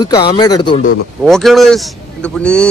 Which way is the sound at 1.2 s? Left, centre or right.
Centre.